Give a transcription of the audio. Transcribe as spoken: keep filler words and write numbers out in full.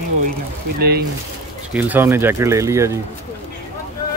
शकील साहब ने जैकेट ले लिया जी।